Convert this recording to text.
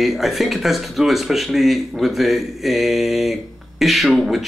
I think it has to do especially with the issue which